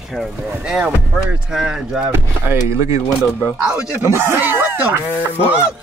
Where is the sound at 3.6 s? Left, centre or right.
Centre.